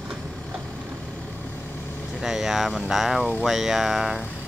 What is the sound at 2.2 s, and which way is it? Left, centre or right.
Speech, centre.